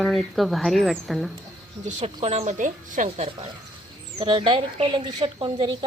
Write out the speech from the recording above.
इतकं भारी वाटतं ना. म्हणजे षटकोणामध्ये शंकरपाळ्या. तर डायरेक्ट पहिल्यांदा षटकोन जरी.